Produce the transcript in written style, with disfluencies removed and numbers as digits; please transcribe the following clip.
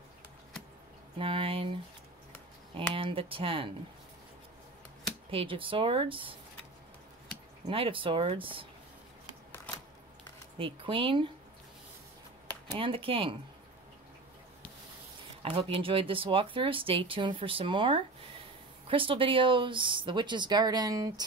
9, and the 10. Page of Swords, Knight of Swords, the Queen, and the King. I hope you enjoyed this walkthrough. Stay tuned for some more crystal videos, the Witch's Garden,